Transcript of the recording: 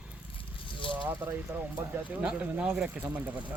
ಇವು ಆ ಥರ ಈ ಥರ 9 ಜಾತಿ. ನವಗ್ರಹಕ್ಕೆ ಸಂಬಂಧಪಟ್ಟ.